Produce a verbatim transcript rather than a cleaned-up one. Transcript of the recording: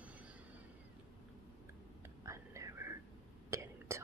I'm never getting.